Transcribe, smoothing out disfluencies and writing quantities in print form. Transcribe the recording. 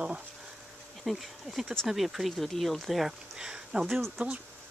I think that's going to be a pretty good yield there. Now those